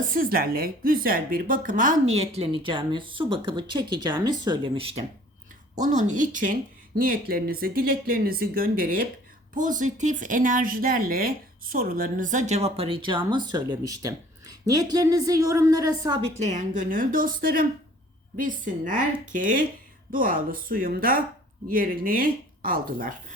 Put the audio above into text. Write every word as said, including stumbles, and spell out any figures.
Sizlerle güzel bir bakıma niyetleneceğimi, su bakımı çekeceğimi söylemiştim. Onun için niyetlerinizi, dileklerinizi gönderip pozitif enerjilerle sorularınıza cevap arayacağımı söylemiştim. Niyetlerinizi yorumlara sabitleyen gönül dostlarım bilsinler ki dualı suyumda yerini aldılar.